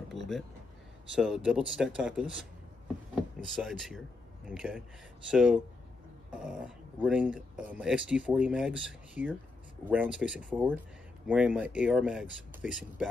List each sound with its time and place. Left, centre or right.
0.2 s speech: centre
3.4 s speech: centre